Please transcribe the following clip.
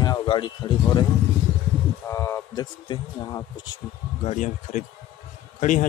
और गाड़ी खड़ी हो रही है। आप देख सकते हैं यहाँ कुछ गाड़ियाँ भी खड़ी हैं।